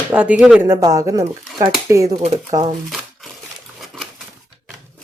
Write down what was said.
അധികം വരുന്ന ഭാഗം നമുക്ക് കട്ട് ചെയ്ത് കൊടുക്കാം.